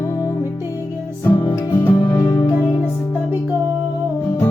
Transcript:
Tumitigil sa tuwing ika'y nasa tabi ko.